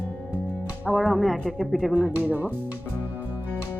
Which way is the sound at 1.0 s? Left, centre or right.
Centre.